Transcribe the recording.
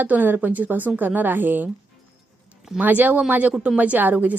2025 पासून करणार आहे. माझ्या व माझ्या कुटुंबाची आरोग्याची.